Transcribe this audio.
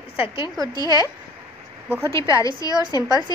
Second kurti है, बहुत ही प्यारी सी और सिंपल सी।